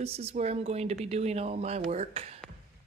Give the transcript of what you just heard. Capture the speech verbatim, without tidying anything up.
This is where I'm going to be doing all my work.